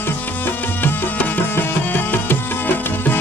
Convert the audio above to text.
(no speech)